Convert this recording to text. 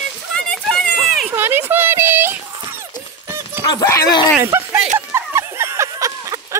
2020! 2020! I'm Batman! Hey!